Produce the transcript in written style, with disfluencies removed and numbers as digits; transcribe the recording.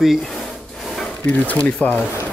Feet, you do 25.